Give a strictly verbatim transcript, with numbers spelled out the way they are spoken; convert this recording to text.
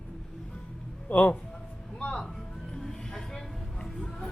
어. 엄마.